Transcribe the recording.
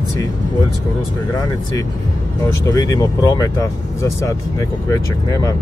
Poljsko-ruskoj granici. Kao što vidimo, prometa za sad nekog većeg nema.